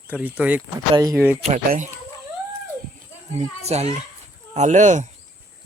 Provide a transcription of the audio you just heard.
तर इथं एक फाटा आहे, ह्यो एक फाटा आहे. मी चाल आलं.